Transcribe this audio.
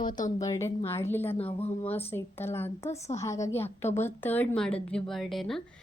ಅವತ್ತು ಅವ್ನ ಬರ್ಡೇ ಮಾಡಲಿಲ್ಲ ನಾವು, ಅಮಾವಾಸ್ಯೆ ಇತ್ತಲ್ಲ ಅಂತ. ಸೊ ಹಾಗಾಗಿ ಅಕ್ಟೋಬರ್ 3 ಮಾಡಿದ್ವಿ ಬರ್ಡೇನ.